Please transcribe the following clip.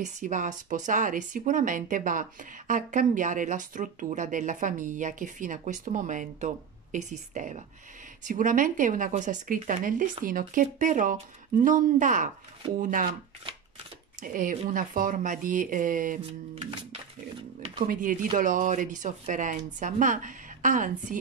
Si va a sposare sicuramente va a cambiare la struttura della famiglia che fino a questo momento esisteva. Sicuramente è una cosa scritta nel destino che però non dà una forma di, come dire, di dolore, di sofferenza, ma anzi.